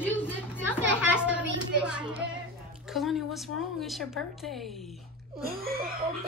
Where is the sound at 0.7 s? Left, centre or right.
Centre.